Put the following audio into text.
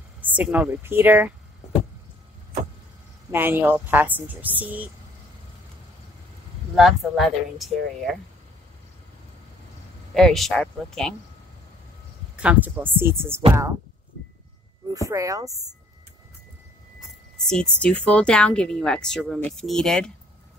Signal repeater, manual passenger seat. Love the leather interior. Very sharp looking. Comfortable seats as well. Roof rails. Seats do fold down, giving you extra room if needed.